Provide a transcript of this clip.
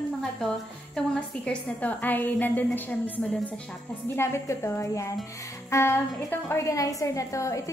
Itong mga stickers na to ay nandun na siya mismo doon sa shop. Tapos ginamit ko to, ayan. Itong organizer na to, ito.